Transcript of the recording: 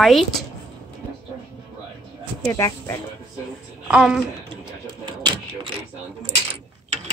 Right? Yeah, that's better.